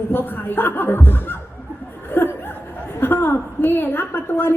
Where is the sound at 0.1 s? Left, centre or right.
Left.